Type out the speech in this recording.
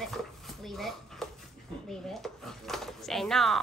Leave it. Leave it. Say no.